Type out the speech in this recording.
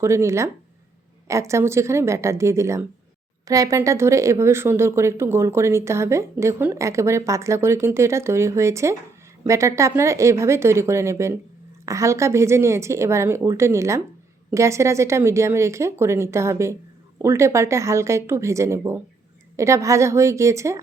করে নিলাম। এক চামচ এখানে ব্যাটার দিয়ে দিলাম। ফ্রাই প্যানটা ধরে এভাবে সুন্দর করে একটু গোল করে নিতে হবে। দেখুন, একেবারে পাতলা করে কিন্তু এটা তৈরি হয়েছে। ব্যাটারটা আপনারা এইভাবেই তৈরি করে নেবেন। হালকা ভেজে নিয়েছি, এবার আমি উল্টে নিলাম। গ্যাসের আঁচ এটা মিডিয়ামে রেখে করে নিতে হবে। উল্টে পাল্টে হালকা একটু ভেজে নেব। এটা ভাজা হয়ে গিয়েছে।